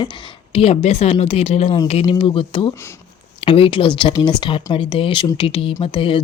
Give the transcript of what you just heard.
Tea ಅಭ್ಯಾಸ ಅನ್ನೋದೇ ಇರಲಿಲ್ಲ ನನಗೆ, ನಿಮಗೂ ಗೊತ್ತು. ವೆಯ್ಟ್ ಲಾಸ್ ಜರ್ನಿನ ಸ್ಟಾರ್ಟ್ ಮಾಡಿದ್ದೆ. ಶುಂಠಿ ಟೀ ಮತ್ತು.